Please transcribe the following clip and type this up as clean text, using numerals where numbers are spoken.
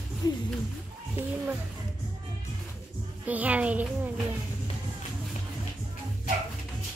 Lima. Ini hari dengan dia.